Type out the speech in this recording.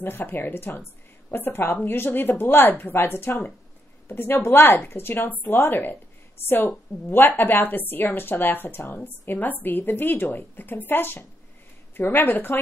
Mechaper, it atones. What's the problem? Usually the blood provides atonement. But there's no blood because you don't slaughter it. So what about the Seir Mishtaleach atones? It must be the vidui, the confession. If you remember, the Kohen